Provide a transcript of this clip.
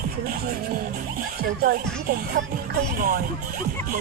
請注意，除在指定吸煙區外。